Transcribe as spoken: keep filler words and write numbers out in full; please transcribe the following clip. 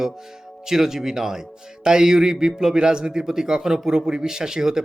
চিরজীবী নয়। তাই ইউরি বিপ্লবী রাজনীতির প্রতি কখনো পুরোপুরি বিশ্বাসী হতে।